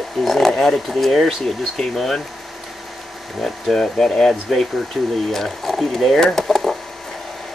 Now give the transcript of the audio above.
Is then added to the air. See, it just came on. And that adds vapor to the heated air.